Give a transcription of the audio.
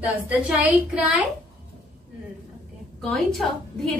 Does the child cry? Okay. କଇଁଛ ଧୀରେ।